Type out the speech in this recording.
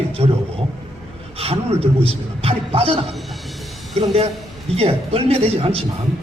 저려오고 하루를 들고 있으면 팔이 빠져나갑니다. 그런데 이게 얼마 되지 않지만.